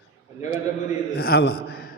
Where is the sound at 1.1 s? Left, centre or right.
Left.